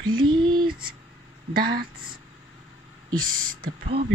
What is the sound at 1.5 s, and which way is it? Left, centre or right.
Speech, right.